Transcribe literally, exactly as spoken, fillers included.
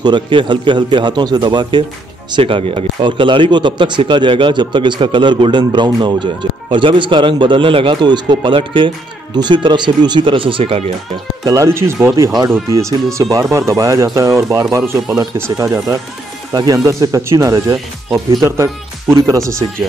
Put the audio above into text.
को रख के हल्के हल्के हाथों से दबा के सेका गया और कलाड़ी को तब तक सेका जाएगा जब तक इसका colour golden brown ना हो जाए। और जब इसका रंग बदलने लगा तो इसको पलट के दूसरी तरफ से भी उसी तरह से सेका गया। कलाड़ी चीज़ बहुत ही हार्ड होती है, इसीलिए इसे बार बार दबाया जाता है और बार बार उसे पलट के सेका जाता है ताकि अंदर से कच्ची ना रह जाए और भीतर तक पूरी तरह से सिक जाए।